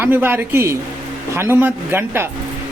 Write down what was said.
స్వామివారికి హనుమత్ గంట.